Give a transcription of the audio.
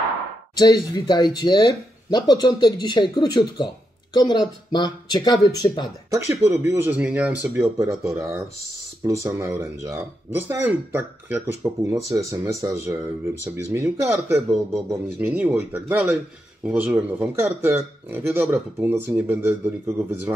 Cześć, witajcie. Na początek dzisiaj króciutko. Konrad ma ciekawy przypadek. Tak się porobiło, że zmieniałem sobie operatora z Plusa na Orange'a. Dostałem tak jakoś po północy SMS-a, żebym sobie zmienił kartę, bo mi zmieniło i tak dalej. Ułożyłem nową kartę. Mówię, dobra, po północy nie będę do nikogo wydzwaniał.